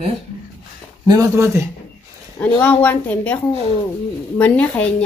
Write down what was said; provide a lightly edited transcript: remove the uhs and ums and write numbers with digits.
Mee maaltu maal ta'e? Ani waan ta'e hin beeku, manni keenya.